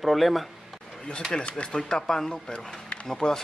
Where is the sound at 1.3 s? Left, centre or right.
Left.